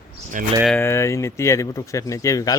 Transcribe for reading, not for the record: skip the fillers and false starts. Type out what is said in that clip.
એટલે એની તૈયારી બટુક શેઠને કેવી.